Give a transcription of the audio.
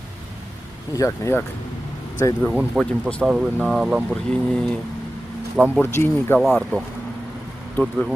Як не як. Цей двигун потім поставили на Lamborghini Gallardo. Тут двигун.